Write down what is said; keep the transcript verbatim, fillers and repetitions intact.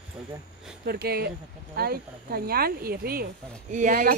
¿Por qué? Porque hay cañal y río. Y hay.